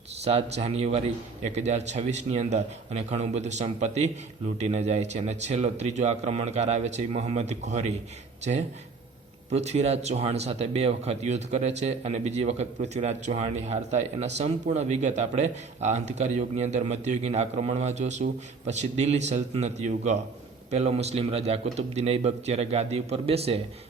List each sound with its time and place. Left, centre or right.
0.3 s speech: right
9.5 s speech: right